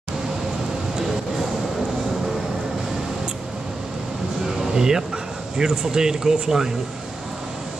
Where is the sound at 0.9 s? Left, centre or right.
Centre.